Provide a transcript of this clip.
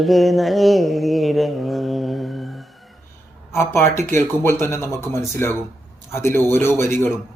നൽകിടണം. ആ പാട്ട് കേൾക്കുമ്പോൾ തന്നെ നമുക്ക് മനസ്സിലാകും അതിലെ ഓരോ വരികളും.